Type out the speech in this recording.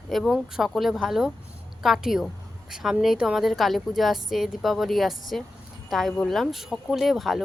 এবং সকলে ভালো কাটিও। সামনেই তো আমাদের কালী পূজা আসছে, দীপাবলি আসছে, তাই বললাম সকলে ভালো।